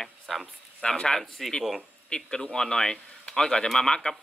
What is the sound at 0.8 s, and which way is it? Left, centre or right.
A man's voice, centre.